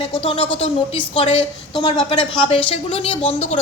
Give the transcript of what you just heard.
কোথাও না কোথাও নোটিস করে, তোমার ব্যাপারে ভাবে, সেগুলো নিয়ে বন্ধ করে।